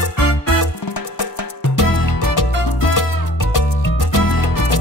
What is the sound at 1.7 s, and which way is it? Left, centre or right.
Music, left.